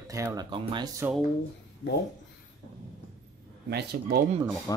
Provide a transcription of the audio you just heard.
Theo là con máy số 4. Máy số 4 là một con.